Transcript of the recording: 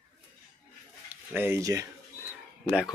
এই যে দেখো।